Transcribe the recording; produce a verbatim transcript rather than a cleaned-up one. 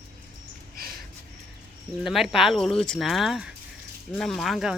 இந்த மாதிரி பால் ஒழுகுச்சுன்னா இன்னும் மாங்காய்.